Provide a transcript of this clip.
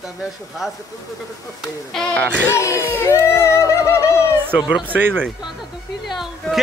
Também o churrasco, tudo por conta de vocês, né? É isso! Sobrou pra vocês, velho? Conta do filhão. O quê?